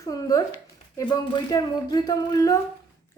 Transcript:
সুন্দর এবং বইটার মুদ্রিত মূল্য।